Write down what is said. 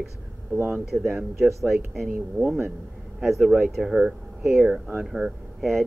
Belong to them, just like any woman has the right to her hair on her head.